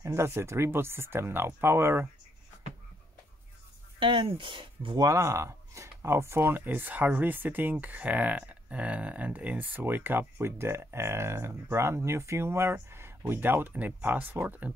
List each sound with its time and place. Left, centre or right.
0.0 s speech: right
4.9 s speech: right